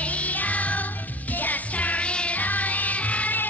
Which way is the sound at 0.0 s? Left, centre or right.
Left.